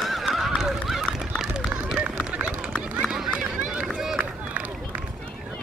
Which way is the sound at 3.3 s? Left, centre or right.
Centre.